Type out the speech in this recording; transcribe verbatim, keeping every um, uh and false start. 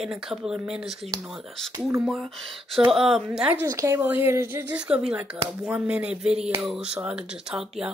In a couple of minutes, because you know I got school tomorrow. So um, I just came over here to just, just gonna be like a one minute video so I could just talk to y'all.